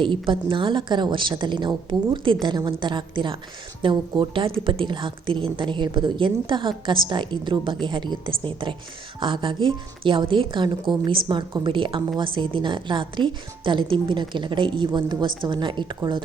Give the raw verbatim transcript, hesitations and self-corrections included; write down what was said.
ಇಪ್ಪತ್ನಾಲ್ಕರ ವರ್ಷದಲ್ಲಿ ನಾವು ಪೂರ್ತಿ ಧನವಂತರಾಗ್ತೀರಾ, ನಾವು ಕೋಟ್ಯಾಧಿಪತಿಗಳಾಗ್ತೀರಿ ಅಂತಲೇ ಹೇಳ್ಬೋದು. ಎಂತಹ ಕಷ್ಟ ಇದ್ದರೂ ಬಗೆಹರಿಯುತ್ತೆ ಸ್ನೇಹಿತರೆ. ಹಾಗಾಗಿ ಯಾವುದೇ ಕಾರಣಕ್ಕೂ ಮಿಸ್ ಮಾಡ್ಕೊಂಬೇಡಿ. ಅಮಾವಾಸ್ಯೆ ದಿನ ರಾತ್ರಿ ತಲೆದಿಂಬಿನ ಕೆಳಗಡೆ ಈ ಒಂದು ವಸ್ತುವನ್ನು ಇಟ್ಕೊಳ್ಳೋದು.